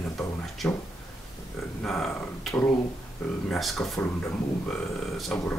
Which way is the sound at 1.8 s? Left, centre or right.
Centre.